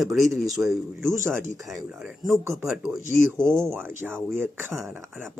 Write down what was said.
ပဋိသန္ဓေစွဲယူ လူ့ဇာတိခံယူလာတဲ့ နှုတ်ကပတ်တော် ယေဟောဝါ ယာဝေရဲ့ခန္ဓာ အဲ့ဒါ။